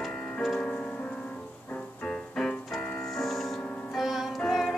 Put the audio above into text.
The murder.